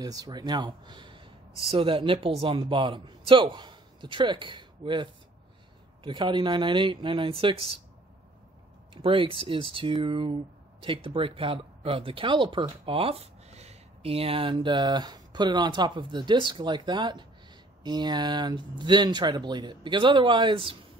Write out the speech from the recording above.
Is right now, so that nipple's on the bottom. So the trick with Ducati 998, 996 brakes is to take the brake pad, the caliper off, and put it on top of the disc like that, and then try to bleed it, because otherwise